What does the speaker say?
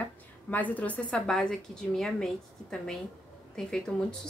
Mas eu trouxe essa base aqui de Minha Make, que também tem feito muito sucesso.